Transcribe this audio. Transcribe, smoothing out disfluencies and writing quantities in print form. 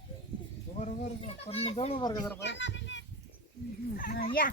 बरोबर, पण जवळ बरं का जरा बाहेर. या.